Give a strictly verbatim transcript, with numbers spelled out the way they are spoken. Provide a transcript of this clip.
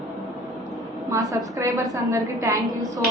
మా సబ్స్క్రైబర్స్ అందరికీ thank you so.